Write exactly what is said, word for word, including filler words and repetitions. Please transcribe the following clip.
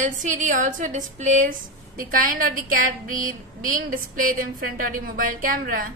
L C D also displays the kind of the cat breed being displayed in front of the mobile camera.